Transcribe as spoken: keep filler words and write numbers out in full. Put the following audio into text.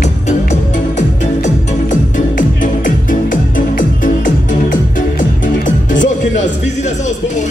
So, Kinders, wie sieht das aus bei euch?